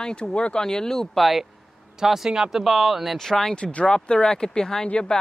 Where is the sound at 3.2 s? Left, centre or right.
Centre.